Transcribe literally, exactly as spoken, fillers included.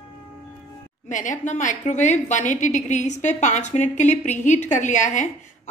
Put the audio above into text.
मैंने अपना माइक्रोवेव एक सौ अस्सी डिग्रीज पे पाँच मिनट के लिए प्री हीट कर लिया है।